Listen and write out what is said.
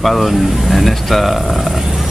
En esta.